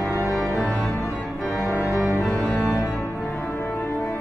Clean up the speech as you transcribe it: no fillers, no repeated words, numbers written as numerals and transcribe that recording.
(no speech)